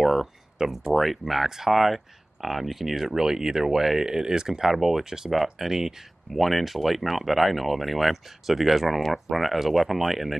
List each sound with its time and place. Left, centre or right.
0.0 s a sound: centre
0.6 s speech: centre
0.9 s speech: centre